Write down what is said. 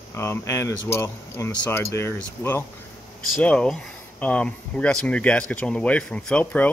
And as well on the side there as well. So we got some new gaskets on the way from Felpro.